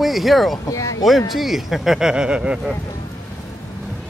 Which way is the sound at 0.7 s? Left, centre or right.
Left.